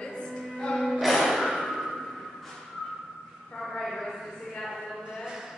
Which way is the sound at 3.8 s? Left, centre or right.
Centre.